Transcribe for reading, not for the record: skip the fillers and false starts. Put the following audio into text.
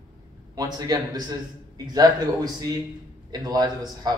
Once again, this is exactly what we see in the lives of the Sahaba.